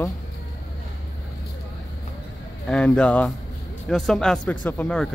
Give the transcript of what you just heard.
And you know, some aspects of America.